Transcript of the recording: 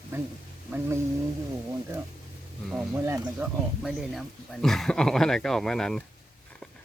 มันมีอยู่มันก็ ออกเมื่อไหร่มันก็ออกไม่ได้นะมัน ออกเมื่อไหร่ก็ออกเมื่อนั้น